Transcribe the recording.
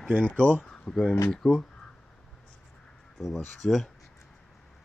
Okienko w gołębniku. Zobaczcie.